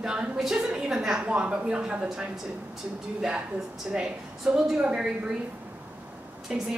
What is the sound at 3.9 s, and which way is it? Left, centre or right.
A woman's voice, centre.